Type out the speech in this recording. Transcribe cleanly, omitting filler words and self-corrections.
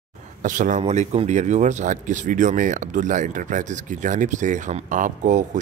अस्सलाम वालेकुम dear viewers, आज की इस वीडियो में अब्दुल्ला इंटरप्राइजेज़ की जानिब से हम आपको।